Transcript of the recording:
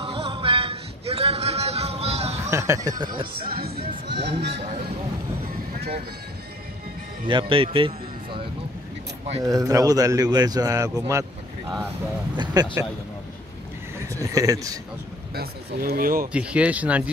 Για πέει, πέει. Τραγούδα λίγο έτσι ένα κομμάτι. Α, ας σ' Άγιον. Έτσι. Τυχαίες συναντήσεις.